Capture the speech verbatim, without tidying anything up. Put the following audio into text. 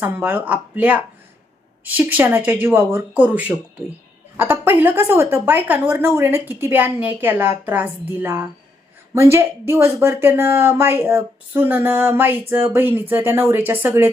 सांभाळ आपल्या शिक्षणाच्या जीवावर करू शकतोय. आता पहिलं कसं होतं, बायकांवर नवऱ्यानं किती बी अन्याय केला, त्रास दिला, म्हणजे दिवसभर त्यानं माई सुननं, माईचं, बहिणीचं, त्या नवऱ्याच्या सगळे.